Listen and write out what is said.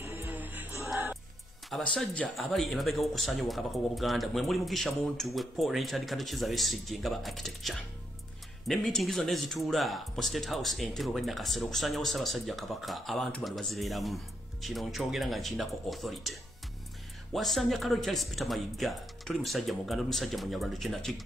Abasajja abali emabega w'okusaanya Obwakabaka bwa Buganda mwe muli Mugisha Muntu we Paul Richard Kano Kizza Besigye nga ba architecture. Ne meeting zonna ezituula mu State House Entebbe oba Nakasero okusaanyawo Ssaabasajja Kabaka, abantu bano bazibeeramu. Kino nkyogera nga nkirinako authority. Wasaanya Kaloli Charles Peter Mayiga, toli musajja Muganda, oli musajja Munyarwanda. Kino.